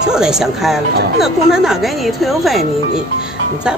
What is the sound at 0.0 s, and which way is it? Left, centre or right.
Speech, centre.